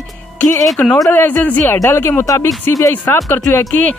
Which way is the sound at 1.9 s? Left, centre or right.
Left.